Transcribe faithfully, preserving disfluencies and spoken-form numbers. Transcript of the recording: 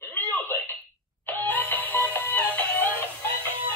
Music.